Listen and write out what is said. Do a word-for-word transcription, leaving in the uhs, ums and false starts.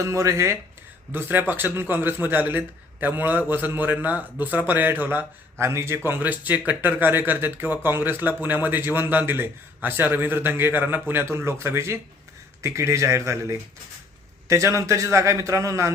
मोरे हे दुसऱ्या पक्षातून काँग्रेसमध्ये आलेले आहेत, त्यामुळं वसंत मोरेंना दुसरा पर्याय ठेवला आणि जे काँग्रेसचे कट्टर कार्यकर्ते आहेत किंवा काँग्रेसला पुण्यामध्ये जीवनदान दिले अशा रवींद्र धंगेकरांना पुण्यातून लोकसभेची तिकीट हे जाहीर झालेले आहे. त्याच्यानंतरची जागा आहे मित्रांनो.